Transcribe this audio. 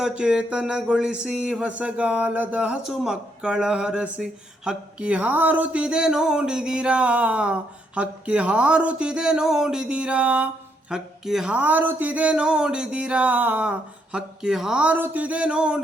ಚೇತನಗೊಳಿಸಿ ಹೊಸಗಾಲದ ಹಸು ಮಕ್ಕಳ ಹರಸಿ, ಹಕ್ಕಿ ಹಾರುತ್ತಿದೆ ನೋಡಿದಿರಾ, ಹಕ್ಕಿ ಹಾರುತ್ತಿದೆ ನೋಡಿದಿರಾ, ಹಕ್ಕಿ ಹಾರುತ್ತಿದೆ ನೋಡಿದಿರಾ, ಹಕ್ಕಿ ಹಾರುತ್ತಿದೆ ನೋಡಿ.